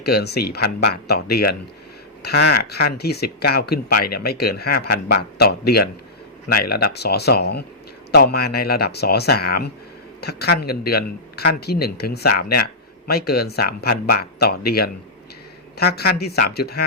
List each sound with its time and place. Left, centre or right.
0.0 s speech: left